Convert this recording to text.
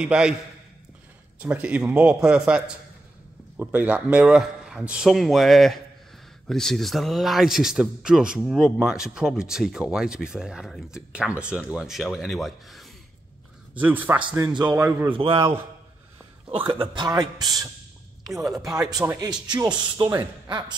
eBay to make it even more perfect would be that mirror, and somewhere, but you see, there's the lightest of just rub marks. Probably teak away, to be fair. I don't even think the camera certainly won't show it anyway. Dzus fastenings all over as well. Look at the pipes. Look at the pipes on it. It's just stunning.